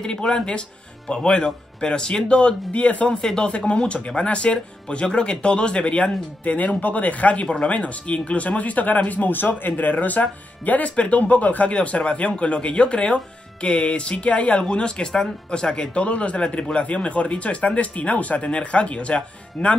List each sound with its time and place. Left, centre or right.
0.0 s speech: centre
3.2 s speech: centre
3.4 s speech: left